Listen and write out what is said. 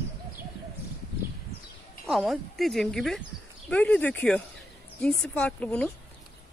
Ama dediğim gibi böyle döküyor. Cinsi farklı bunun.